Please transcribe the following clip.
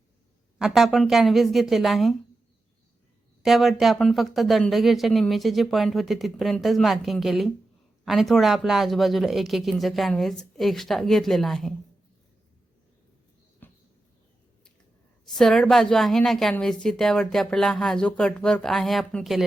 आता आपण कॅनव्हास घेतलेला आहे, त्यावरती आपण फक्त दंडघेरच्या निम्मेचे जे पॉईंट होते तिथपर्यंतच मार्किंग केली आणि थोडा आपला आजूबाजूला 1-1 inch canvas extra घेतलेला आहे. सरळ बाजू आहे ना कॅनव्हासची, त्यावरती आपल्याला हा जो कटवर्क आहे आपण केलेला.